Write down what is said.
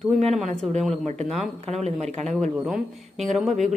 தூய்மையான மனசு உடையவங்களுக்கு மட்டும்தான் கனவுல இந்த மாதிரி கனவுகள் வரும். நீங்கள் ரொம்ப வெகு